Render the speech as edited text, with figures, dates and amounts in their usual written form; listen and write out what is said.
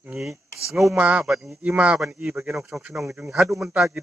Ngi sngewma bad ngi ima ban i ba ki nongshong shnong jong ngi haduh mynta ki.